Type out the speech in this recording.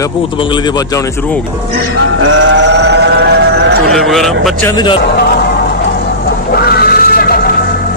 بھوت بنگلے دی آوازاں آؤنی شروع ہو گئی۔ جھولے وغیرہ بچیاں دے۔